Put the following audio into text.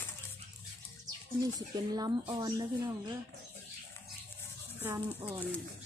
อันนี้สิเป็นลำอ่อนนะพี่น้องเด้อ ลำอ่อน